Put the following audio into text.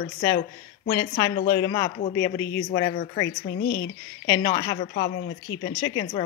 So when it's time to load them up, we'll be able to use whatever crates we need and not have a problem with keeping chickens where.